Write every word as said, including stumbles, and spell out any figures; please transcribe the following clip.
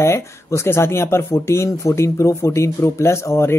है। उसके साथ ही यहाँ पर fourteen, fourteen pro, fourteen pro plus और।